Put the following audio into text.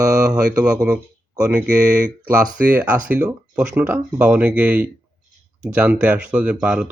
হয়তো বা কোনো অনেকে ক্লাসে আসিল প্রশ্নটা, বা অনেকেই জানতে আসলো যে ভারত।